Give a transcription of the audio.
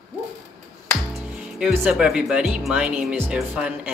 Hey, what's up everybody? My name is Irfan.